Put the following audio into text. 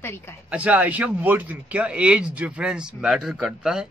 तरीका है। अच्छा आयशा, what think, क्या age difference matter करता है?